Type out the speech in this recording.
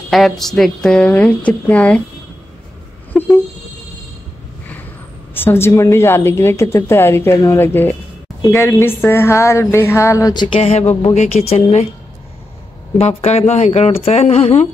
Apps देखते हुए कितने आए। सब्जी मंडी जाने के लिए कितनी तैयारी करने लगे। गर्मी से हाल बेहाल हो चुके हैं बब्बू के किचन में। भपका कितना भयंकर उठता है ना।